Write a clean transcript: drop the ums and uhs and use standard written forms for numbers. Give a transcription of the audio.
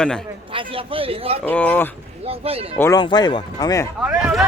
น่ะ โอ้ ลองไฟ โอ้ ลองไฟบ่ เอาแม่ เอาเลย เอาเล